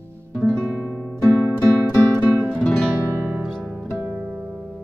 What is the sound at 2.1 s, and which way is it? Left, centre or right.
Music, right.